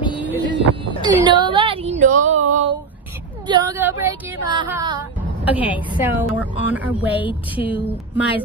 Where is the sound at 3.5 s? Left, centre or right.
Centre.